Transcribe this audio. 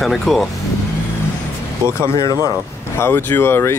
Kind of cool. We'll come here tomorrow. How would you rate